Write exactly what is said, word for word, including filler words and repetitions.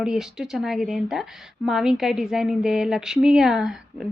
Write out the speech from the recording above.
ನೋಡಿ ಎಷ್ಟು ಚೆನ್ನಾಗಿದೆ ಅಂತ. ಮಾವಿನಕಾಯಿ ಡಿಸೈನ್ ಇದೆ, ಲಕ್ಷ್ಮಿಯ.